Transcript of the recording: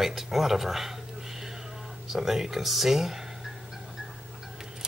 Wait, whatever. So there you can see.